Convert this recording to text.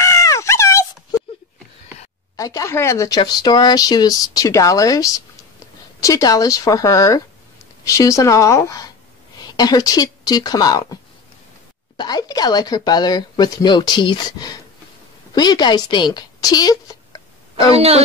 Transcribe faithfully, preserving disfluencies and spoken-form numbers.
Hi guys! I got her at the thrift store. She was two dollars. Two dollars for her, shoes and all. And her teeth do come out. But I think I like her better with no teeth. What do you guys think? Teeth or no.